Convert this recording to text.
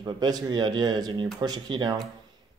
But basically the idea is when you push a key down,